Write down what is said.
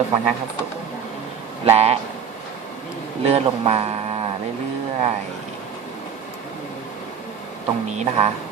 ฟังก์ชันขั้นสูง และ เลื่อนลงมาเรื่อยๆ ตรงนี้นะคะ